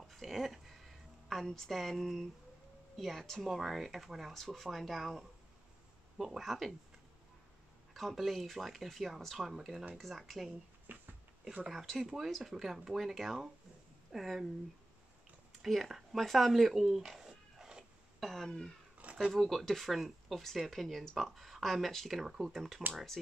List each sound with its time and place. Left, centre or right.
0.0 s a sound: centre
1.5 s speech: centre
4.3 s speech: centre
7.9 s speech: centre
10.9 s a sound: right
11.7 s speech: centre
12.0 s speech: centre
15.6 s speech: centre
18.2 s throat clearing: centre
19.1 s speech: centre